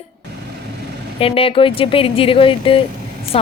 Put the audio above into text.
എണ്ണയൊക്കെ ഒഴിച്ച് പെരിഞ്ചീരകം ഇട്ട്.